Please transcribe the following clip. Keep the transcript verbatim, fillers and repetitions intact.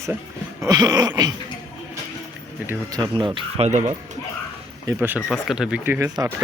এটি হচ্ছে আপনার ফায়দাবাদ। এই পাশের পাঁচ কাঠা বিক্রি হয়েছে, আট।